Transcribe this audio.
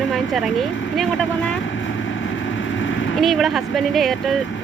വാങ്ങിച്ചിറങ്ങി. ഇനി എങ്ങോട്ടാ പോന്നേ? ഇനി ഇവിടെ ഹസ്ബൻഡിന്റെ എയർടെൽ.